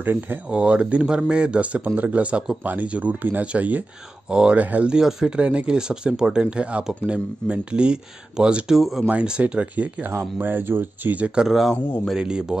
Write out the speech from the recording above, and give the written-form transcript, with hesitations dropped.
है और दिन भर में 10 से 15 गिलास आपको पानी ज़रूर पीना चाहिए। और हेल्दी और फिट रहने के लिए सबसे इम्पोर्टेंट है आप अपने mentally positive mindset रखिए कि हाँ, मैं जो चीज़ें कर रहा हूँ वो मेरे लिए बहुत।